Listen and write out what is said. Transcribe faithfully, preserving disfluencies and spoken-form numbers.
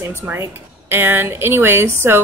Name's Mike. And anyways, so.